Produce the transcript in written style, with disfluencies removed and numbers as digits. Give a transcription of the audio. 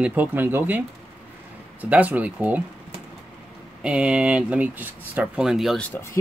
The Pokemon Go game. So that's really cool. And let me just start pulling the other stuff.